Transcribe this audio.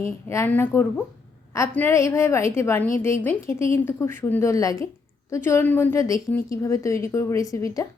রান্না করব। আপনারা এভাবে বাড়িতে বানিয়ে দেখবেন, খেতে কিন্তু খুব সুন্দর লাগে। তো চলুন বন্ধুরা, দেখিনি কীভাবে তৈরি করব রেসিপিটা।